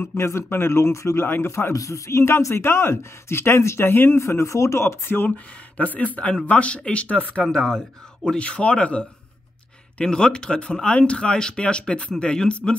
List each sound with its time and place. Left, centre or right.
0.0 s speech: left
1.2 s speech: left
1.5 s speech: left
5.8 s speech: left
7.4 s speech: centre